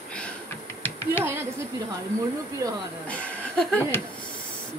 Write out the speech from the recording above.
पिरो छैन, त्यसै पिरो खायो, मोड्नु पिरो खायो।